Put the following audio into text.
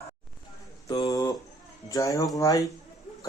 তো যাই হোক ভাই।